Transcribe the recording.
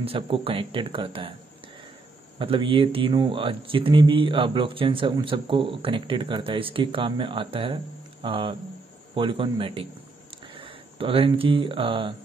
इन सबको कनेक्टेड करता है। मतलब ये तीनों जितनी भी ब्लॉकचेन्स है उन सबको कनेक्टेड करता है। इसके काम में आता है पॉलीगॉन मैटिक। तो अगर इनकी